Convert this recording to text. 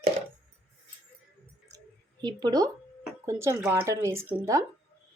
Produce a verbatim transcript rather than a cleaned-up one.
ఇప్పుడు కొంచెం వాటర్ వేసుకుందాం.